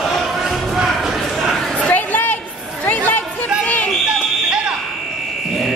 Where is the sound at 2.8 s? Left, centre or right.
Left.